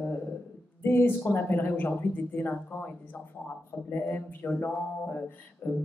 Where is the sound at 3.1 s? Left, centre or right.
Left.